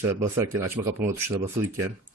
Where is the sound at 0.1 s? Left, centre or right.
Centre.